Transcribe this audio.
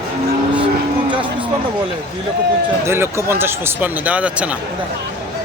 50-55 বলে, 2 লক্ষ 50। 2 লক্ষ 50-55, দেওয়া যাচ্ছে না। না।